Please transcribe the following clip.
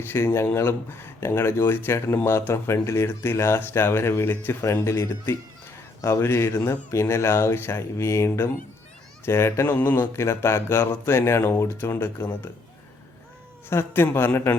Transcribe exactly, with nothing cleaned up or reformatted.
ഞങ്ങളും ഞങ്ങളുടെ ജോജി ചേട്ടനും മാത്രം ഫ്രണ്ടിലിരുത്തി. ലാസ്റ്റ് അവരെ വിളിച്ച് ഫ്രണ്ടിലിരുത്തി. അവരിരുന്ന് പിന്നെ ലാവിഷായി. വീണ്ടും ചേട്ടനൊന്നും നോക്കിയില്ല, തകർത്ത് തന്നെയാണ് ഓടിച്ചുകൊണ്ട് നിൽക്കുന്നത്. സത്യം പറഞ്ഞിട്ടുണ്ട്.